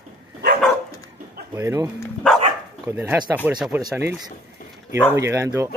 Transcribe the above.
Bueno, con el hashtag Fuerza Fuerza Nils, y vamos llegando.